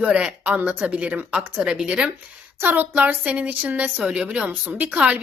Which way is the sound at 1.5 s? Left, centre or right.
Centre.